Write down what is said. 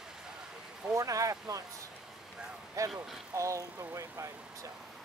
4.5 months, pedaled all the way by himself.